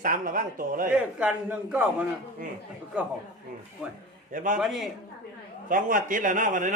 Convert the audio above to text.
3ระวังตัวเลย เลขกัน19มันนะ อืม เก้า อืม โอ้ย เห็นบ่ วันนี้ สองงวดติดแล้วเนาะวันนี้